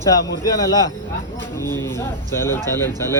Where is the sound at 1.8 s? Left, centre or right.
Centre.